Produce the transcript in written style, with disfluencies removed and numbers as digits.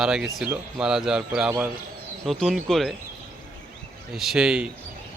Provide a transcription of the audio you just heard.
মারা গেছিল। মারা যাওয়ার পরে আবার নতুন করে সেই।